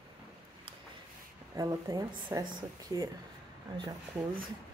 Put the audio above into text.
Ela tem acesso aqui a jacuzzi.